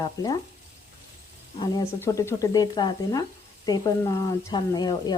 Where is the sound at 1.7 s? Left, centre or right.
Centre.